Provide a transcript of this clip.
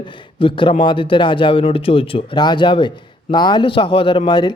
വിക്രമാദിത്യ രാജാവിനോട് ചോദിച്ചു, രാജാവേ, 4 സഹോദരന്മാരിൽ